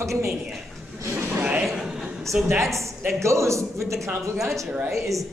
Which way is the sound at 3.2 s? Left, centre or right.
Right.